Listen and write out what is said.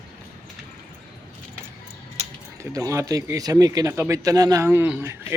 Itong ating kisame, kinakabit na ng